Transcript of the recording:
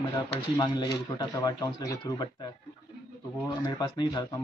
मेरा पर्ची मांगने लगे जो छोटा सा वार्ड काउंसलर के थ्रू बटता है, तो वो मेरे पास नहीं था। तो हम।